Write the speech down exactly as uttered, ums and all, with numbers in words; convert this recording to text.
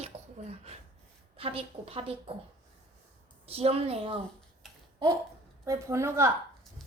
파비코구나. 파비코, 파비코. 귀엽네요. 어? 왜 번호가?